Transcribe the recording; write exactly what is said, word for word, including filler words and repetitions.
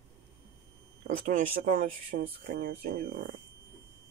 Может, у меня вообще там нафиг все не сохранилось, я не знаю.